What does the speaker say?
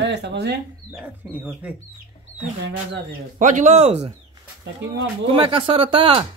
É, tá bonzinho? É sim, você. Tudo bem, graças a Deus. Pode, Lousa. Tá aqui um amor. Como é que a senhora tá?